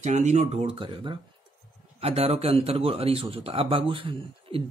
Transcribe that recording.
ચાંદીનો ઢોળ કર્યો, બરાબર? આ ધારો કે અંતર્ગોળ અરીસો છે, તો આ ભાગું છે ને એ.